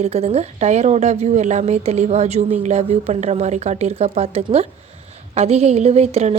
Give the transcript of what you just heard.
இருக்குதுங்க. டயரோட வியூ எல்லாமே தெளிவாக ஜூமிங்கில் வியூ பண்ணுற மாதிரி காட்டியிருக்க, பார்த்துக்குங்க. அதிக இழுவை திறன்.